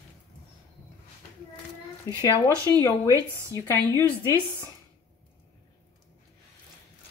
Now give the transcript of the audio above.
If you are washing your weights, you can use this.